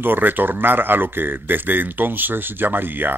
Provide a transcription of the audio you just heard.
Retornar a lo que desde entonces llamaría.